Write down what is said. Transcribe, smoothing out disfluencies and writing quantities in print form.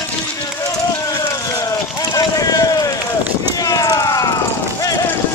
On accueille.